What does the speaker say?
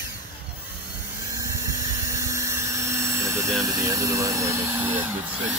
Gonna go down to the end of the runway, make sure we have good signal.